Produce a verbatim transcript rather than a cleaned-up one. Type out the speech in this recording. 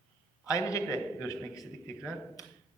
Ailecekle görüşmek istedik tekrar.